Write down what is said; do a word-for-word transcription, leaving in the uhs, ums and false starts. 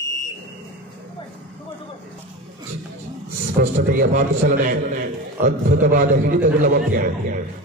ಸ್ಪಷ್ಟತೆಯ ಪಾದಚಲನೆ, ಅದ್ಭುತವಾದ ಹಿಡಿತಗಳ ಮಧ್ಯೆ.